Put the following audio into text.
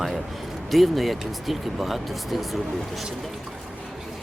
Дивно, як він стільки багато встиг зробити.